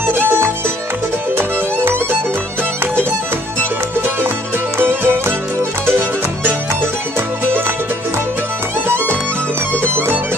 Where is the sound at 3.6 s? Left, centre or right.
Right.